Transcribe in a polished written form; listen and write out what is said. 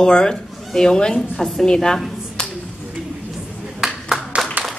Award 내용은 같습니다.